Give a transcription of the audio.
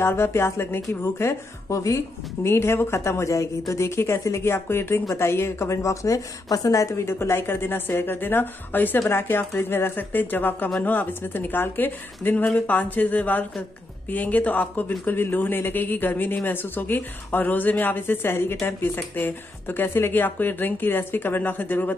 बार बार प्यास लगने की भूख है वो भी नीड है वो खत्म हो जाएगी। तो देखिए कैसी लगी आपको ये ड्रिंक, बताइए कमेंट बॉक्स में। पसंद आए तो वीडियो को लाइक कर देना, शेयर कर देना और इसे बना के आप फ्रिज में रख सकते हैं। जब आपका मन हो आप इसमें से निकाल के दिन भर में 5-6 बार पियेंगे तो आपको बिल्कुल भी लू नहीं लगेगी, गर्मी नहीं महसूस होगी और रोजे में आप इसे सहरी के टाइम पी सकते हैं। तो कैसी लगी आपको ये ड्रिंक की recipe comment box में जरूर।